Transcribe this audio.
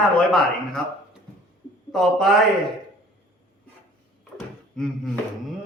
500 บาทเองนะครับ ต่อไป อือหือ